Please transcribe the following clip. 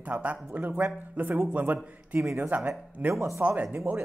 Thao tác lướt web, lướt Facebook vân vân. Thì mình thấy rằng ấy, nếu mà so với những mẫu điện.